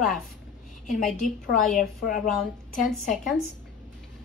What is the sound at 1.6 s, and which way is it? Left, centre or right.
Speech, centre.